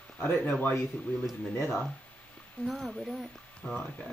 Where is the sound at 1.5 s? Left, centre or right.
Left.